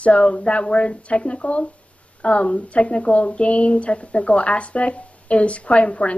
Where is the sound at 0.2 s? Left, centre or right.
Left.